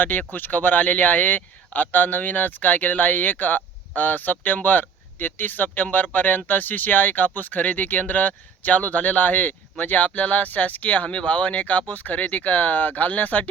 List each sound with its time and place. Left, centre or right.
0.0 s speech: left